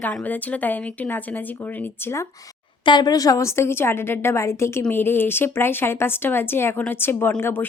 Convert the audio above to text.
গান বাজাচ্ছিলো, তাই আমি একটু নাচানাচি করে নিচ্ছিলাম। তারপরে সমস্ত কিছু আড্ডা টাড্ডা বাড়ি থেকে মেরে এসে প্রায় 5:30 বাজে। এখন হচ্ছে বনগাঁ।